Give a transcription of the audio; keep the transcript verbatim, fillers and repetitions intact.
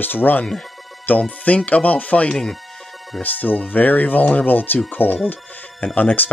Just run. Don't think about fighting. You're still very vulnerable to cold and unexpected.